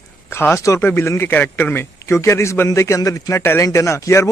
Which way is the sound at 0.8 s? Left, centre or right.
Left.